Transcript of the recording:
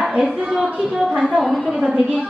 S조, T조 단상 오른쪽에서 대기해.